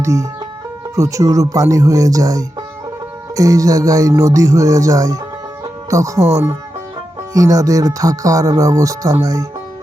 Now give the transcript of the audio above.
প্রচুর পানি হয়ে যায়, এই জায়গায় নদী হয়ে যায়, তখন ইনাদের থাকার ব্যবস্থা নাই।